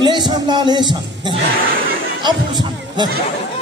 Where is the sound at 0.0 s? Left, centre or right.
Centre.